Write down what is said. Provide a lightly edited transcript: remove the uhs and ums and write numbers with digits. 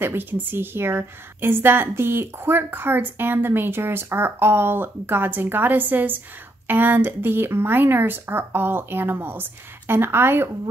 That we can see here is that the court cards and the majors are all gods and goddesses, and the minors are all animals. And I